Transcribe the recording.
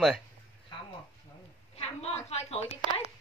ខំមក ខំមកថយក្រោយតិចទៅ។